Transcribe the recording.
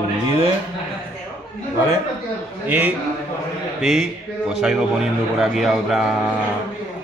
Líder, ¿vale? Y Pi pues ha ido poniendo por aquí a otra.